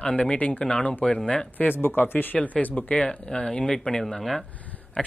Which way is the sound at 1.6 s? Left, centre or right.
Left.